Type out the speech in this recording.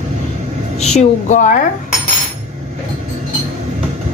Sugar.